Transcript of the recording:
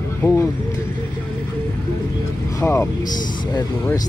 Food hubs and.